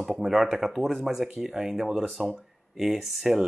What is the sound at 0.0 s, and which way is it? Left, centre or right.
Speech, centre.